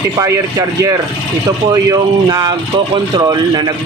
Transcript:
Rectifier charger. Ito po yung nagko-control na.